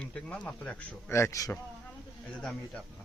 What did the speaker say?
Intact মাল মাত্র 100। 100। এই যে দামি এটা আপনার।